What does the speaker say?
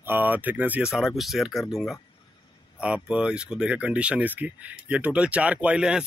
Thickness, ये सारा कुछ शेयर कर दूंगा। आप इसको देखें कंडीशन इसकी। ये टोटल 4 कॉइलें हैं।